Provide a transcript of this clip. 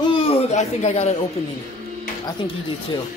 Ooh, I think I got an opening. I think you do too.